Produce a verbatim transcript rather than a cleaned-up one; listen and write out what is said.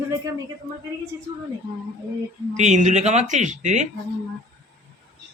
লেখা মেখে তোমার বেরিয়ে গেছে চুল অনেক। তুই ইন্দুলেখা মাখছিস দিদি?